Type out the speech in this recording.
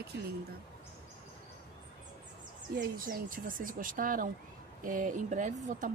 Que linda. E aí, gente, vocês gostaram? Em breve vou estar